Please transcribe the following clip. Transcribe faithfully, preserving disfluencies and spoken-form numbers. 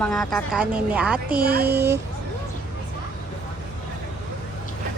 Mga kakanin ni ate.